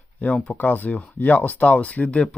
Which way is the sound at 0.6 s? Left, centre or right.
Left.